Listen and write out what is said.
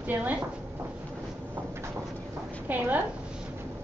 Dylan. Caleb.